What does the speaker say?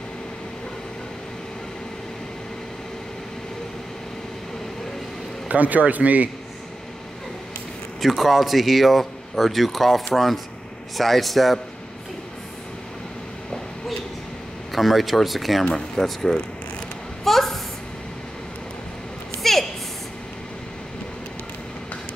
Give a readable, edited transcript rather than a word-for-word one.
Come towards me. Do call to heel or do call front, side step. Wait. Come right towards the camera. That's good. Fuss. Sits.